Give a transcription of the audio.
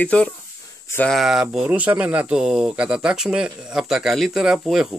Θα μπορούσαμε να το κατατάξουμε από τα καλύτερα που έχουμε.